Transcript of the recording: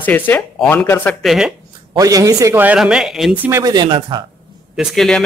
से इसे ऑन कर सकते हैं। और यहीं से एक वायर हमें एनसी में भी देना था, इसके लिए हमें।